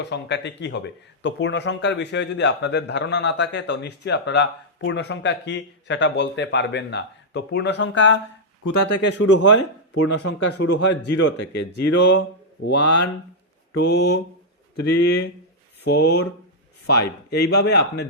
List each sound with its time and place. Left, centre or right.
0.0 s speech: left